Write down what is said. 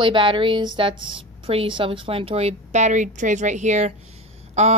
Batteries, that's pretty self-explanatory. Battery trays right here.